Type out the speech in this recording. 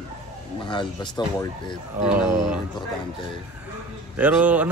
Mahal, basta worth it. Yun ang importante. Pero ano.